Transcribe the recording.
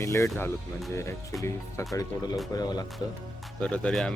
मी let झालोत, म्हणजे actually सकाळी थोडं लवकर यावं लागतं, तर तरी आम्ही.